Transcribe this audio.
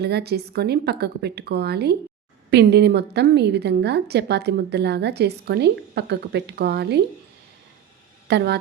చేసుకొని పక్కకు పెట్టుకోవాలి. పిండిని మొత్తం ఈ విధంగా చపాతీ ముద్దలాగా చేసుకొని పక్కకు పెట్టుకోవాలి. తర్వాత.